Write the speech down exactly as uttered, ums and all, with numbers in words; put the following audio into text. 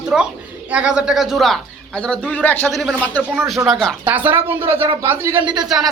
মাত্র এক হাজার টাকা জোড়া। আর যারা দুই জোড়া একসাথে নেবেন মাত্র পনেরোশো টাকা। তাছাড়া বন্ধুরা, যারা বাজরিগার নিতে চান।